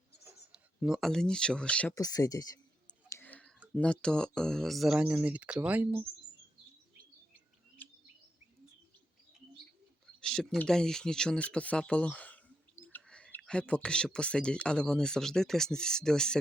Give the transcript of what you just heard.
Ну, але нічого, ще посидять. Надто зарання не відкриваємо, щоб ніде їх нічого не споцапало. Хай поки що посидять, але вони завжди тиснуться сюди ось.